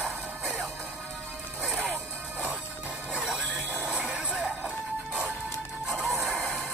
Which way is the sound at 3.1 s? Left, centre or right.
Centre.